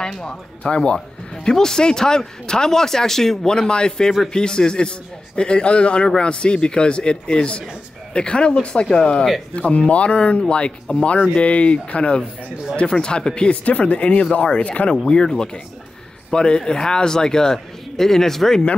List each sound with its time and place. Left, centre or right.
0.2 s a man's voice: left
13.7 s speech: left
15.0 s a man's voice: centre